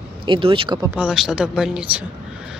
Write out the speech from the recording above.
И дочка попала тогда в больницу.